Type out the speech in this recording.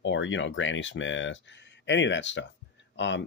or, you know, Granny Smith, any of that stuff.